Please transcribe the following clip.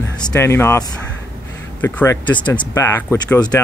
Standing off the correct distance back, which goes down.